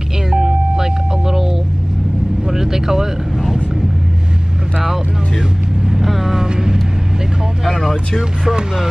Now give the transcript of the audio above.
In like a little, what did they call it? A valve? No. Tube. They called it? I don't know, a tube from the